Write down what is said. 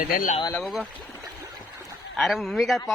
लावायला बघू. अरे मी काय.